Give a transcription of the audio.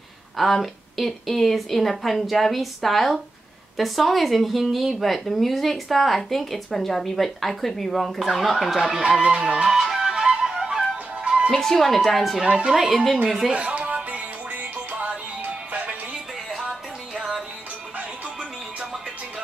It is in a Punjabi style. The song is in Hindi, but the music style, I think it's Punjabi, but I could be wrong because I'm not Punjabi, I won't know. Makes you want to dance, you know, if you like Indian music.